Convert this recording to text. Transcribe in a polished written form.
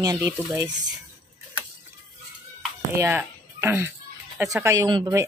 Yan dito, guys. Kaya at saka yung